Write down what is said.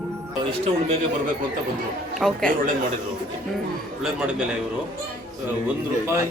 ಇಷ್ಟ ಹುಣ್ಣಿಮೆಗೆ ಬರಬೇಕು ಅಂತ ಬಂದರು. ದೇವ್ರು ಒಳ್ಳೇದು ಮಾಡಿದ್ರು ಅವ್ರಿಗೆ. ಒಳ್ಳೇದು ಮಾಡಿದ್ಮೇಲೆ ಇವರು 1 ರೂಪಾಯಿ.